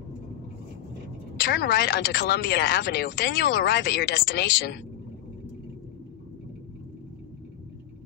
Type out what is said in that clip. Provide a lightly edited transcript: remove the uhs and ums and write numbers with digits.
Turn right onto Columbia Avenue, then you will arrive at your destination.